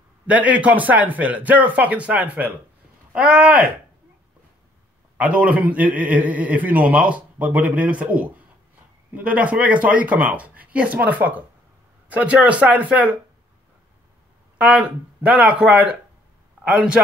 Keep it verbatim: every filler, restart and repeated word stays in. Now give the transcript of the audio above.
Then in comes Seinfeld. Jerry fucking Seinfeld. Hey! I don't know if, him, if, if, if you know Mouse, but, but they say, oh, that's a reggae star, he come out. Yes, motherfucker. So Jerry Seinfeld and Dan Aykroyd and John.